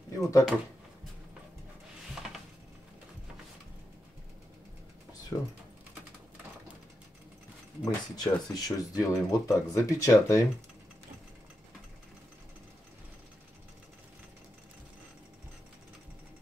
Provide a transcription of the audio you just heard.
И вот так вот. Все. Мы сейчас еще сделаем вот так. Запечатаем.